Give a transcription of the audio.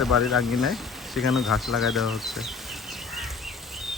বাড়ির আঙ্গিনায়, সেখানেও ঘাস লাগাই দেওয়া হচ্ছে।